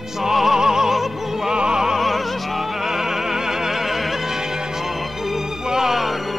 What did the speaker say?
Sans pouvoir jamais, sans pouvoir.